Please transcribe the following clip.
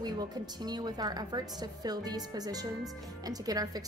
We will continue with our efforts to fill these positions and to get our fixed.